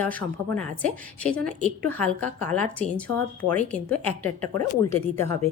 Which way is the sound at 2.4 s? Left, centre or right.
Centre.